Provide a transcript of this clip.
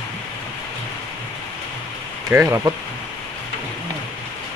Oke, rapet.